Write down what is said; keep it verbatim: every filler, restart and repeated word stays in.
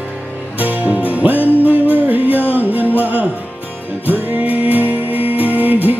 When we were young and wild and free.